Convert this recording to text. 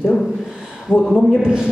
Сделать. Вот, но мне пришлось.